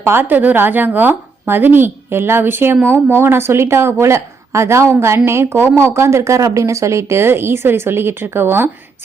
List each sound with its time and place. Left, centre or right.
0.0 s a woman's voice: right